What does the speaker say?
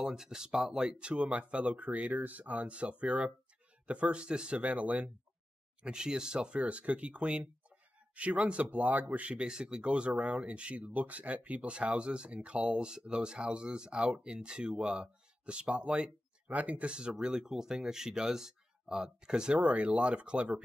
Into the spotlight two of my fellow creators on Selfira. The first is Savannah Lynn, and she is Selfira's Cookie Queen. She runs a blog where she basically goes around and she looks at people's houses and calls those houses out into the spotlight. And I think this is a really cool thing that she does because there are a lot of clever